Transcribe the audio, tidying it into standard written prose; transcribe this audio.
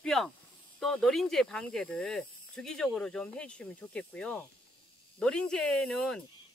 병, 또 노린재 방제를 주기적으로 좀 해주시면 좋겠고요. 노린재는